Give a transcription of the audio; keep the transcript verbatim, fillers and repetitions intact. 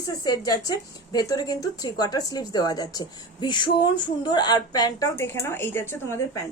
Set যাচ্ছে, ভেতরে কিন্তু three quarter sleeves দেওয়া যাচ্ছে, ভীষণ সুন্দর। আর প্যান্টটাও দেখে নাও, এই যাচ্ছে তোমাদের প্যান্ট।